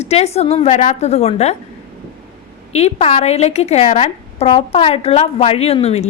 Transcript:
Visitors ഒന്നും വരാത്തത് കൊണ്ട് ഈ പാറയിലേക്ക് കയറാൻ പ്രോപ്പറായിട്ടുള്ള വഴിയൊന്നുമില്ല.